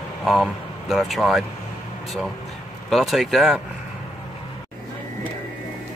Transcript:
that I've tried. So, but I'll take that.